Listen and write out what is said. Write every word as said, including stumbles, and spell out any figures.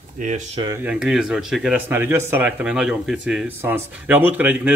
És uh, ilyen grill zöldséggel, ezt már így összevágtam egy nagyon pici szansz. Ja, múltkor egyik.